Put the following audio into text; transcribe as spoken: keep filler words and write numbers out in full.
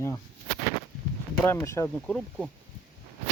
Збираємо ще одну коробку.